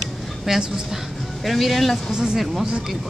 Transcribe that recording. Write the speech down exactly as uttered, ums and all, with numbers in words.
Me asusta. Pero miren las cosas hermosas que encontré.